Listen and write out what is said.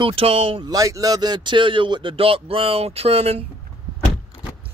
Two-tone light leather interior with the dark brown trimming.